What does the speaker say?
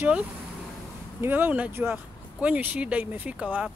Ni wewe unajua kwenyu shida imefika wapi.